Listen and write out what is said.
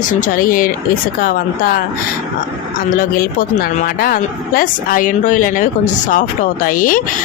ఉంచాలి. ఇసుక అవంతా అందులోకి వెళ్ళిపోతుంది అనమాట. ప్లస్ ఆ ఎండు రొయ్యలు అనేవి కొంచెం సాఫ్ట్ అవుతాయి.